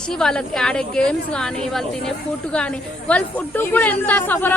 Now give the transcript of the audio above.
వాళ్ళకి ఆడే గేమ్స్ కానీ, వాళ్ళు తినే ఫుడ్ కానీ, వాళ్ళ ఫుడ్ కూడా ఎంత సఫర్.